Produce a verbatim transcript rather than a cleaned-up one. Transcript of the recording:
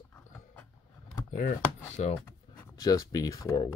There, so just B four.